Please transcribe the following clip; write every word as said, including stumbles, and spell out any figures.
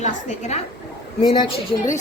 దగ్గర. మీనాక్షి జ్యువెలరీ.